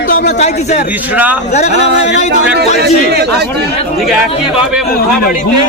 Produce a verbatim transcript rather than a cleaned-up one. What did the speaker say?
রিষড়া করেছি, ঠিক একইভাবে মোথাবাড়িতে।